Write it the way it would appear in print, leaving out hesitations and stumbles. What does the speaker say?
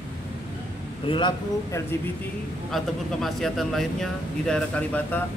Perilaku LGBT ataupun kemaksiatan lainnya di daerah Kalibata.